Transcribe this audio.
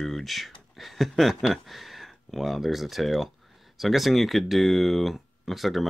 Huge. Wow, there's a tail. So I'm guessing you could do, looks like there